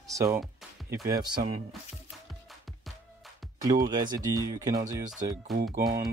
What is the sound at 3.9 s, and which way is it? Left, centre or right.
Speech, centre.